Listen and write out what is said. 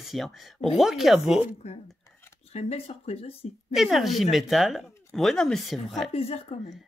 Hein. Rocabot. Ce serait une belle surprise aussi. Énergie métal. Ouais, non, mais c'est vrai. Ça fera plaisir quand même.